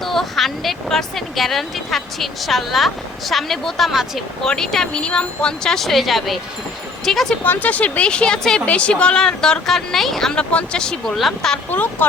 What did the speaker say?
তো 100% গ্যারান্টি থাকছে ইনশাল্লাহ। সামনে বোতাম আছে, বডিটা মিনিমাম 50 হয়ে যাবে, ঠিক আছে? 50-এর বেশি আছে, বেশি বলার দরকার নাই, আমরা 50ই বললাম, তারপরও।